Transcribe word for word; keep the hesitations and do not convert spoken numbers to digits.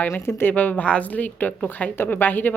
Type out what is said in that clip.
লাগে না, কিন্তু এভাবে ভাজলে একটু একটু খাই। তবে বাহিরে।